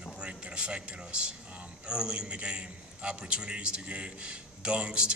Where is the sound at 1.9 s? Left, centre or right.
Centre.